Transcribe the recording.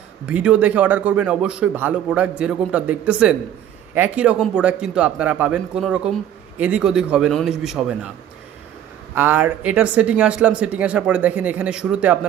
Video দেখে order করবেন, অবশ্যই ভালো প্রোডাক্ট যেরকমটা দেখতেছেন একই রকম প্রোডাক্ট কিন্তু আপনারা পাবেন, কোনো রকম এদিক ওদিক হবে না, 19-20 হবে না। আর এটার সেটিং আসলাম, সেটিং আসার পরে দেখেন এখানে শুরুতে আপনারা